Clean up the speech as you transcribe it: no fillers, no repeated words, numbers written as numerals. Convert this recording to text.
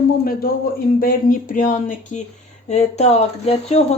Медово-імбирні пряники. Так, для цього.